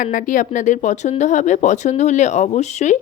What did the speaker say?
রান্নাটি আপনাদের পছন্দ হবে। পছন্দ হলে অবশ্যই।